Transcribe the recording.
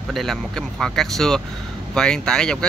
Và đây là một cái mặt hoa cát xưa. Và hiện tại cái dòng cát.